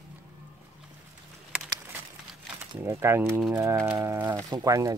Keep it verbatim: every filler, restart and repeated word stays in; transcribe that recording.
Những cái cành uh, xung quanh này.